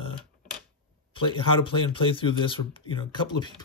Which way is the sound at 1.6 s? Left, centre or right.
Centre.